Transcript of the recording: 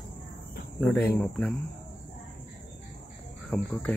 Nó đang mọc nấm, không có cây.